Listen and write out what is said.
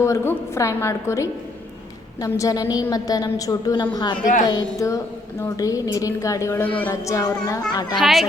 ವರೆಗೂ ಫ್ರೈ ಮಾಡ್ಕೊರಿ. ನಮ್ಮ ಜನನಿ ಮತ್ತು ನಮ್ಮ ಚೋಟು, ನಮ್ಮ ಹಾರ್ದಿಕ ಎದ್ದು ನೋಡ್ರಿ, ನೀರಿನ ಗಾಡಿ ಒಳಗೆ ಅವ್ರ ಅಜ್ಜ ಅವ್ರನ್ನ ಆಟ. ಹಾಯ್.